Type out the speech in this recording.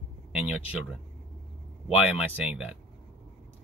and your children. Why am I saying that?